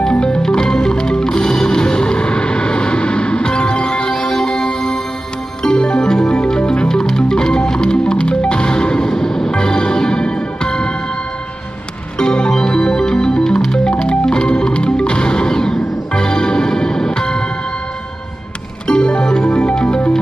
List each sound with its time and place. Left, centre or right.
0.1 s music: left
12.2 s music: left
18.9 s music: left